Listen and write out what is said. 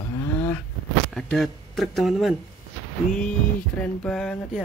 Wah, ada truk teman-teman. Wih, keren banget ya.